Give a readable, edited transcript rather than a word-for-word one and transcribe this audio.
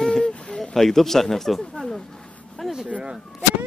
Φαγητό ψάχνει αυτό. Πάνε δίπλα.